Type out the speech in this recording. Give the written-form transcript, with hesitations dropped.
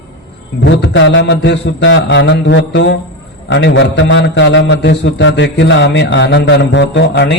भूतकालामध्ये सुद्धा आनंद होतो आणि वर्तमान कालामध्ये सुद्धा देखील आम्ही आनंद अनुभवतो आणि.